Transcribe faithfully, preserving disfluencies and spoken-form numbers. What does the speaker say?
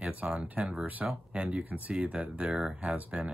It's on ten verso, and you can see that there has been